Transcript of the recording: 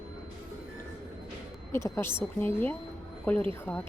І така ж сукня є в кольорі хакі.